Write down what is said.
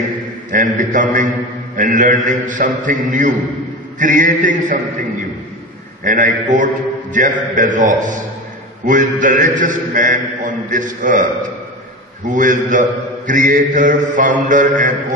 And becoming and learning something new, creating something new. And I quote Jeff Bezos, who is the richest man on this earth, who is the creator, founder and